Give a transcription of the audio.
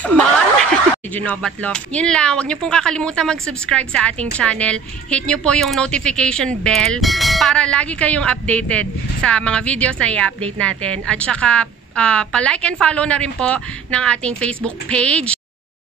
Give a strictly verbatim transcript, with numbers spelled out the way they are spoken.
Man! Genova Loft. Yun lang, huwag niyo pong kakalimutan mag-subscribe sa ating channel. Hit niyo po yung notification bell para lagi kayong updated sa mga videos na i-update natin. At saka, uh, pa-like and follow na rin po ng ating Facebook page.